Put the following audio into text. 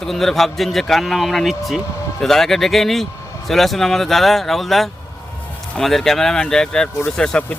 এতক্ষণ ধরে ভাবছেন যে কার নাম আমরা নিচ্ছি, তো দাদাকে ডেকেই নিই। চলে আসুন আমাদের দাদা রাহুল দা, আমাদের cameraman, director, producer সব কিছু।